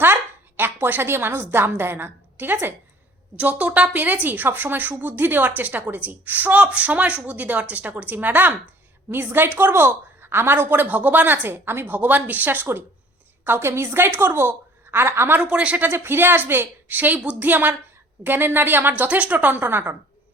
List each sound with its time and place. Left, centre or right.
0.0 s speech: right
3.3 s a woman's voice: right
11.9 s a woman's voice: right
15.4 s speech: centre
15.9 s a woman's voice: right
19.0 s speech: right